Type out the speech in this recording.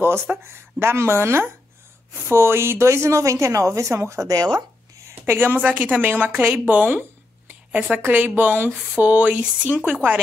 Gosta. Da Mana. Foi R$ 2,99 essa mortadela. Pegamos aqui também uma Claybom. Essa Claybom foi R$ 5,40.